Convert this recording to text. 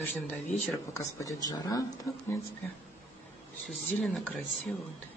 Ждем до вечера, пока спадет жара. Так, в принципе, все зелено, красиво. Вот.